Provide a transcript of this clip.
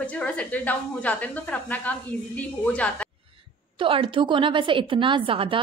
बच्चे थोड़ा settle down हो जाते हैं तो फिर अपना काम ईजिली हो जाता है। तो अर्थू को ना वैसे इतना ज़्यादा